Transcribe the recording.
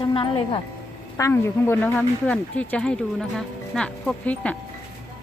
ทั้งนั้นเลยค่ะ ตั้งอยู่ข้างบนนะคะเพื่อนๆที่จะให้ดูนะคะน่ะพวกพริกน่ะ